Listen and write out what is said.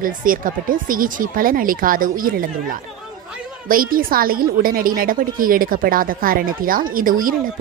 சேர்க்கப்பட்டு சிகிச்சை பலனளிக்காது உயிரிழந்துள்ளார். வைத்தியசாலையில் உடனடி நடவடிக்கை எடுக்கப்படாத காரணத்தினால் இந்த உயிரிழப்பு.